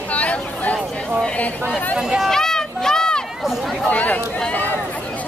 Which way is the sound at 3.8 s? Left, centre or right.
Left.